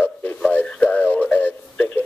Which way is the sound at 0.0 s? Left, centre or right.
Left.